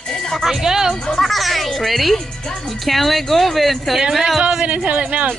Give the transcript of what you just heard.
There you go. Ready? You can't let go of it until it melts. Can't let go of it until it melts.